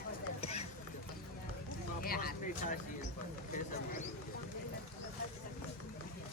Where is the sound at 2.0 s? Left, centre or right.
Left.